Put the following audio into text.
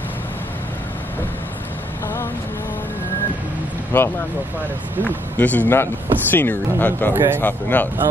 Well, this is not scenery I thought was hopping out.